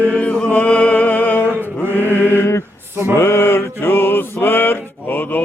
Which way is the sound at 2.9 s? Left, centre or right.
Right.